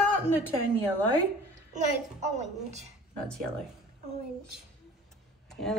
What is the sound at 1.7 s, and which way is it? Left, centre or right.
Speech, centre.